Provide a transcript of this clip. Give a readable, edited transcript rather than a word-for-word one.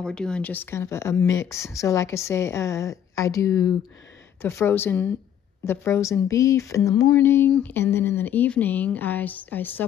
We're doing just kind of a mix. So like I say, I do the frozen beef in the morning, and then in the evening I